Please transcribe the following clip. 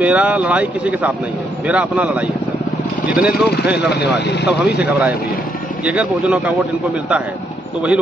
मेरा लड़ाई किसी के साथ नहीं है, मेरा अपना लड़ाई है सर। जितने लोग हैं लड़ने वाले सब हम ही से घबराए हुए हैं कि अगर बहुजनों का वोट इनको मिलता है तो वही।